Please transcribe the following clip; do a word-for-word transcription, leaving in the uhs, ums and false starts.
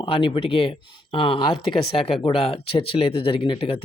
అని ఇప్పటికే ఆర్థిక శాఖ కూడా చర్చలు అయితే జరిగినట్టుగా.